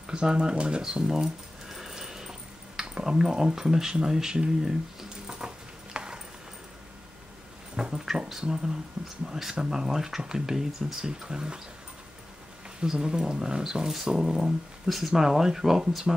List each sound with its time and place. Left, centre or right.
0.0 s speech: right
0.8 s a sound: centre
2.8 s speech: centre
5.2 s dog: centre
5.9 s clip-clop: right
7.7 s speech: centre
12.8 s speech: centre